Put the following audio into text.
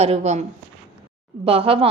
பருவம். பகவான்.